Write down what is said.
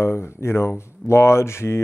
lodge. He